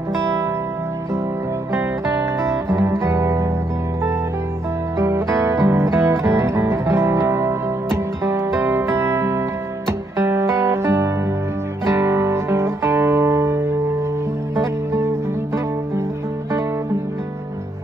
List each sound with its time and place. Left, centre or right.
0.1 s music: right
1.7 s music: right
4.9 s music: right